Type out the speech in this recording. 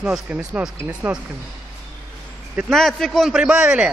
С ножками, с ножками, с ножками. 15 секунд прибавили.